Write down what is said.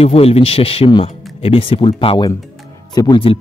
Voye l vin chèche m, ebyen se pou l pa wè m. Se pou l di l.